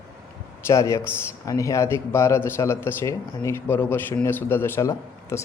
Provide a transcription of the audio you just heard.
4x आणि हे अधिक 12 जशाला तसे आणि बरोबर शून्यसुद्धा जशाला तसे.